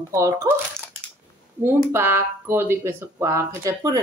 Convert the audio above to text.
Porco, un pacco di questo qua, che c'è pure.